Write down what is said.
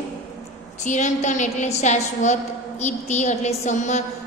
ચિરંતન એટલે શાશ્વત, ઇતિ એટલે.